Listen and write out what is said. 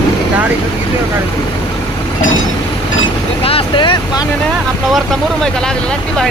गाडी घेतोय गाडी. ते काय असते, पाण्याने आपला वरचा मुरुम आहे का लागलेला, ती बाहेर.